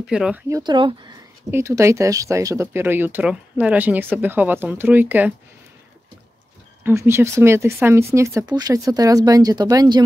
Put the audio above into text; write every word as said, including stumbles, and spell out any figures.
Dopiero jutro. I tutaj też zajrzę dopiero jutro. Na razie niech sobie chowa tą trójkę. Już mi się w sumie tych samic nie chce puszczać. Co teraz będzie, to będzie.